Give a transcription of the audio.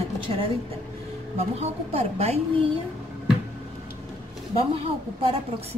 Cucharadita. Vamos a ocupar vainilla. Vamos a ocupar aproximadamente.